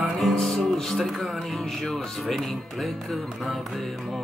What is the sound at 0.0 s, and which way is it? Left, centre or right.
Music, centre.